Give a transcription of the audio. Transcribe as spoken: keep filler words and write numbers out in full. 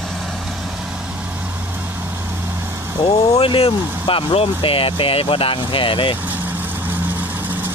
โอ้ยลืมปั๊มลมแต่แต่พอดังแท้เลย